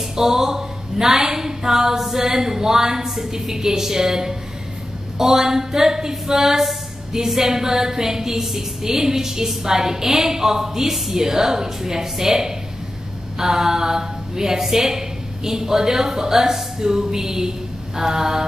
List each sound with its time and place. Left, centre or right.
0.1 s a woman's voice: centre